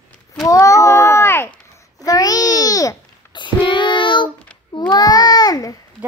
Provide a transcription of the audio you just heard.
4, 3, 2, 1.